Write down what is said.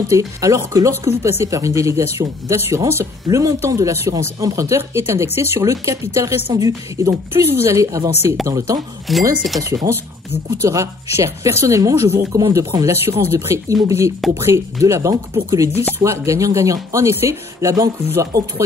Alors que lorsque vous passez par une délégation d'assurance, le montant de l'assurance emprunteur est indexé sur le capital restant dû. Et donc plus vous allez avancer dans le temps, moins cette assurance vous coûtera cher. Personnellement, je vous recommande de prendre l'assurance de prêt immobilier auprès de la banque pour que le deal soit gagnant-gagnant. En effet, la banque vous a octroyé